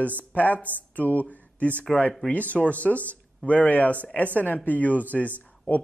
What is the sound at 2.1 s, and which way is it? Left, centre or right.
Speech, centre.